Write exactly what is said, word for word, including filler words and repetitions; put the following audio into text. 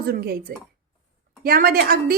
भाजून घ्यायचंय. यामध्ये अगदी.